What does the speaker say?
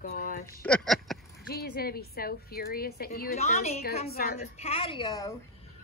Gosh. Jeannie's gonna be so furious at you if those goats Johnny comes on this patio.